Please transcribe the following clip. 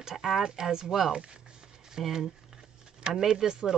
To add as well. And I made this little